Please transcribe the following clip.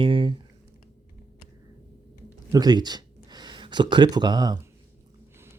1 이렇게 되겠지. 그래서 그래프가.